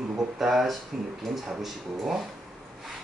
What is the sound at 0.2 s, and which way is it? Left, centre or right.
Speech, centre.